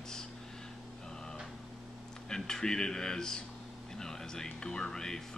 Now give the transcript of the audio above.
And treat it as, you know, as a gourmet food.